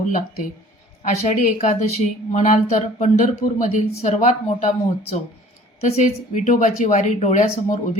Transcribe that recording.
लागते. आषाढी एकादशी म्हणाल तर पंढरपूरमधील सर्वात मोठा महोत्सव, तसेच विठोबाची वारी डोळ्यासमोर उभी.